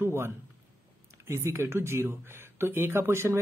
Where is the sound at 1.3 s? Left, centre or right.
Right.